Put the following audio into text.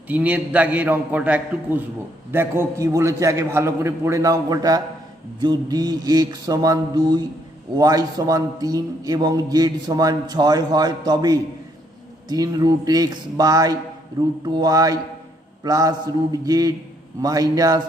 তিনের দাগের অঙ্কটা একটু কষবো। দেখো কি বলেছে, আগে ভালো করে পড়ে নাও অঙ্কটা। যদি এক্স সমান 2, ওয়াই সমান 3 এবং জেড সমান 6 হয়, তবে 3 root x by root y plus root z minus।